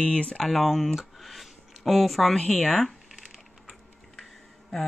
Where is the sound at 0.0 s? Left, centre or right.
Left.